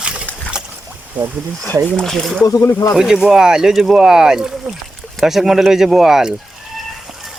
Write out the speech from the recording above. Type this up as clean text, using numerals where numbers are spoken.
ওই যে বোয়াল, ওই যে বোয়াল, দর্শক মন্ডল, ওই যে বোয়াল।